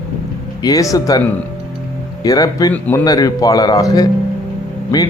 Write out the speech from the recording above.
இயேசு தன் இறப்பின் முன்னறிவிப்பாளராக.